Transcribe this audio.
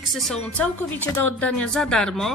Są całkowicie do oddania za darmo.